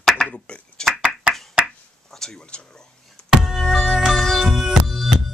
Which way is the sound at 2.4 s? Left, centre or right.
Left.